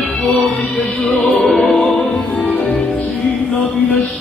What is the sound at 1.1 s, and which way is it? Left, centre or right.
Music, left.